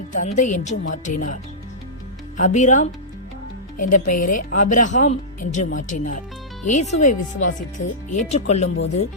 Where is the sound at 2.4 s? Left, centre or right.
Left.